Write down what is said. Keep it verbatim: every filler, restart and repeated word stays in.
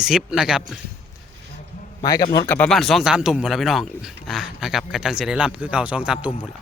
สิบนะครับ หมายกำหนดกับประมาณสองสามทุ่มหมดแล้วพี่น้องอ่านะครับกระจังเสได็ล่ำคือเก่าสองสามทุ่มหมดแล้ว